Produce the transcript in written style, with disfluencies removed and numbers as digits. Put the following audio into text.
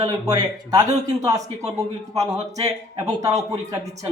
পরে তাদেরও কিন্তু আজকে কর্মবিরতি পালন হচ্ছে এবং তারাও পরীক্ষা দিচ্ছে।